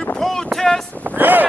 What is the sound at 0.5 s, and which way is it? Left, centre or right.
Speech, centre.